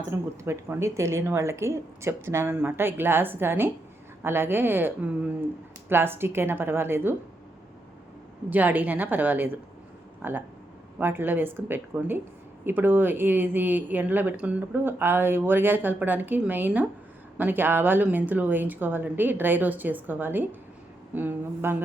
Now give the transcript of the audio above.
మాత్రం గుర్తుపెట్టుకోండి, తెలియని వాళ్ళకి చెప్తున్నాను అనమాట. గ్లాస్ కానీ అలాగే ప్లాస్టిక్ అయినా పర్వాలేదు, జాడీలైనా పర్వాలేదు, అలా వాటిల్లో వేసుకుని పెట్టుకోండి. ఇప్పుడు ఇది ఎండలో పెట్టుకున్నప్పుడు ఆ ఊరగాయలు కలపడానికి మెయిన్ మనకి ఆవాలు మెంతులు వేయించుకోవాలండి. డ్రై రోస్ట్ చేసుకోవాలి.